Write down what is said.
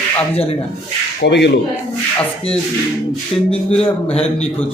আমি জানি না। কবে গেল? আজকে 3 দিন ধরে হ্যাঁ নিখোঁজ।